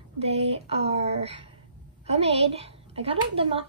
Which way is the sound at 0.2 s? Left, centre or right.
Centre.